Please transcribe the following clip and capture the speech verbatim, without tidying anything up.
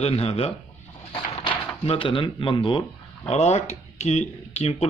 هذا مثلا منظور راك كي كي نقول.